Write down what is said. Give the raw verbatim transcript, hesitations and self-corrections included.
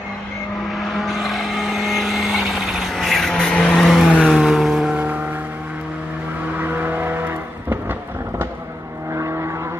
(no speech)